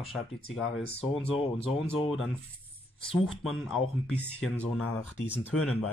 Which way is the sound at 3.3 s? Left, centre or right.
Centre.